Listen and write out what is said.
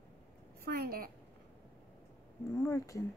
Find it. I'm working.